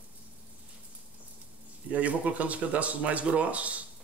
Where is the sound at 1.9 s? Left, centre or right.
Right.